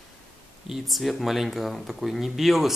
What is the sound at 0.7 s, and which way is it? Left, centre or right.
Speech, centre.